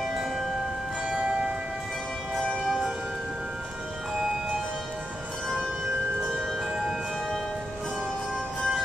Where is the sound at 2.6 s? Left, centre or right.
Centre.